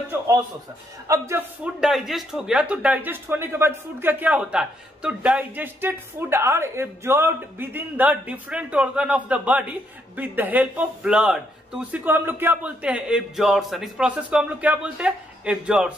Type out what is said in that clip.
बच्चों? अवशोषण। अब जब फूड डाइजेस्ट हो गया तो डाइजेस्ट होने के बाद फूड का क्या होता है? तो digested food are absorbed within the different organ of the body with the help of blood. तो उसी को हम लोग क्या बोलते हैं? एब्जॉर्प्शन। इस प्रोसेस को हम लोग क्या बोलते हैं? एब्जॉर्प्शन।